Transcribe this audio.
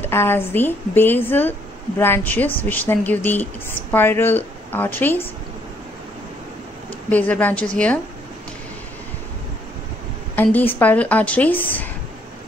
As the basal branches, which then give the spiral arteries, basal branches here, and these spiral arteries.